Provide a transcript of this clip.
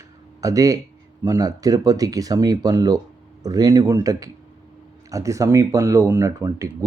అదే మన తిరుపతికి సమీపంలో రేణిగుంటకి అతి సమీపంలో ఉన్నటువంటి.